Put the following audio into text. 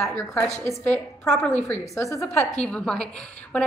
That your crutch is fit properly for you. So this is a pet peeve of mine. When